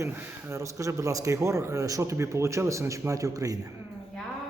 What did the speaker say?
Розкажи, будь ласка, Єгор, що тобі вийшло на чемпіонаті України? Я